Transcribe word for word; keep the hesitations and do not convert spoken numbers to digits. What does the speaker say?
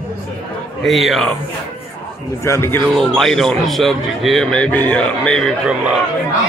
Hey, uh, we're trying to get a little light on the subject here, maybe, uh, maybe from uh,